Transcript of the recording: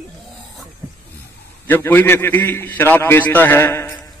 जब कोई व्यक्ति शराब बेचता है।